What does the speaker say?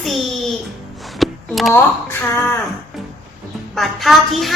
4 เงาะค่ะ บัตรภาพที่